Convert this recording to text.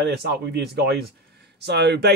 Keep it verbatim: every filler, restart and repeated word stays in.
This out with you guys. So.